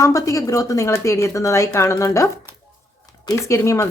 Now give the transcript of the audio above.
സാമ്പത്തിക ഗ്രോത്ത് നിങ്ങളെ തേടിയെത്തുന്നതായി കാണുന്നുണ്ട്. Please guide me.